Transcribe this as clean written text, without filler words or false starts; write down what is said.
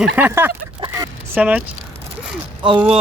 Sen aç. Allah.